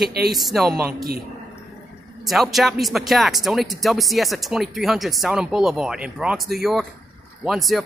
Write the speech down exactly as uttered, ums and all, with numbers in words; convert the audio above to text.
Snow Monkey. To help Japanese macaques, donate to W C S at twenty-three hundred Southern Boulevard in Bronx, New York, one zero.